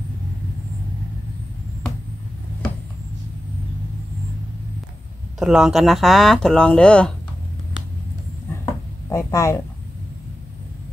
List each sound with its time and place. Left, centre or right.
5.4 s speech: centre
9.1 s speech: centre